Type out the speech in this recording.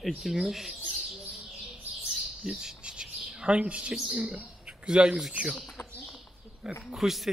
Ekilmiş bir çiçek. Hangi çiçek bilmiyorum. Çok güzel gözüküyor. Evet, kuş.